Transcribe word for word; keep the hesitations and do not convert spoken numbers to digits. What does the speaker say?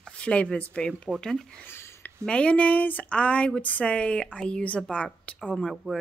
Flavor is very important. Mayonnaise, I would say I use about, oh my word,